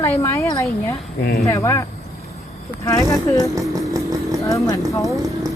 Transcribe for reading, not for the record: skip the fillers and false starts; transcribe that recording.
อะไรไหมอะไรอย่างเงี้ย แต่ว่า สุดท้ายก็คือ เหมือนเขา